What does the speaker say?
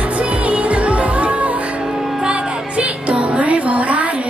다 같이. 또 물보라를.